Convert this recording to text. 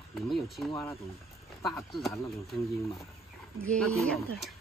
你们有青蛙那种大自然那种声音嘛？也一样的。